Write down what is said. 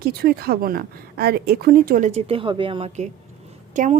কিছুই খাবো না, আর এখনই চলে যেতে হবে আমাকে। কেমন।